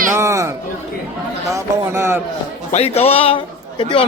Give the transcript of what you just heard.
होणार बाबा, होणार बाई. कवा कधी होणार?